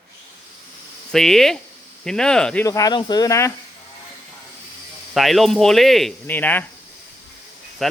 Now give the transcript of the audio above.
สีทินเนอร์ที่ลูกค้าต้องซื้อนะ สายลมโพลีนี่นะ